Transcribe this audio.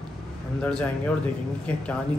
अंदर जाएंगे और देखेंगे कि क्या नहीं।